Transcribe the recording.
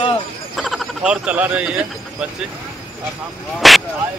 और चला रही है बच्चे और हम।